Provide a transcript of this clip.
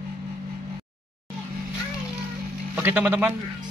Oke teman-teman,